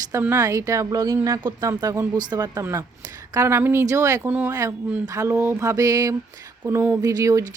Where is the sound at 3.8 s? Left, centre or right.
Right.